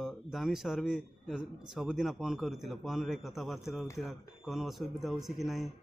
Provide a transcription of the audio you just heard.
ଦାମୀ ସାର୍ ବି ସବୁଦିନ ଫୋନ୍ କରୁଥିଲା, ଫୋନ୍ରେ କଥାବାର୍ତ୍ତା ହେଉଥିଲା, କ'ଣ ଅସୁବିଧା ହେଉଛି କି ନାହିଁ।